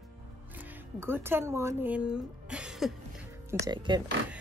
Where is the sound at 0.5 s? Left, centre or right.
Centre.